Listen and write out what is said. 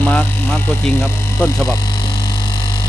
มาร์คตัวจริงครับ ต้นฉบับ